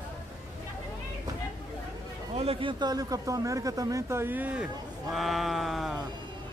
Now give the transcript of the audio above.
Olha quem tá ali, o Capitão América também tá aí. Ah.